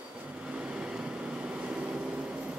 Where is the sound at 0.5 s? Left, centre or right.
Centre.